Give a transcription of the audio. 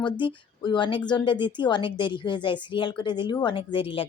মধ্যে ওই অনেকজনরে দিতে অনেক দেরি হয়ে যায়, সিরিয়াল করে দিলেও অনেক দেরি লাগে।